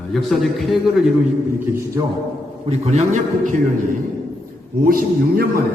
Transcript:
역사적 쾌거를 이루고 분이 계시죠. 우리 권향엽 국회의원이 56년 만에.